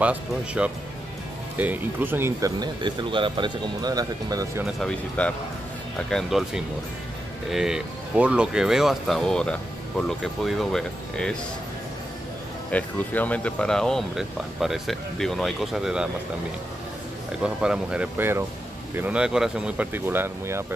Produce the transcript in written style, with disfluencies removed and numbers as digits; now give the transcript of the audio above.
Bass Pro Shop, incluso en internet, este lugar aparece como una de las recomendaciones a visitar acá en Dolphin Mall. Por lo que veo hasta ahora, por lo que he podido ver, es exclusivamente para hombres, al parecer. Digo, no hay cosas de damas también, hay cosas para mujeres, pero tiene una decoración muy particular, muy.